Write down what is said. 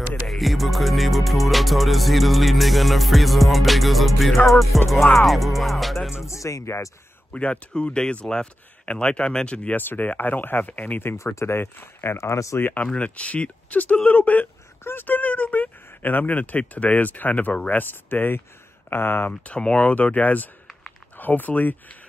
Today. Eva couldn't even Pluto told his heaters leave nigga in the freezer. I'm big as a beetle. Fuck on Wow, that's insane, guys. We got 2 days left, and like I mentioned yesterday, I don't have anything for today. And honestly, I'm gonna cheat just a little bit, just a little bit. And I'm gonna take today as kind of a rest day. Tomorrow though, guys, hopefully.